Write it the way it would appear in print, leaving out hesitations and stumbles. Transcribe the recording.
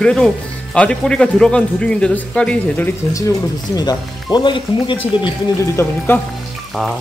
그래도 아직 꼬리가 들어간 도중인데도 색깔이 애들이 전체적으로 좋습니다. 워낙에 금무개체들이 이쁜 애들이다 보니까.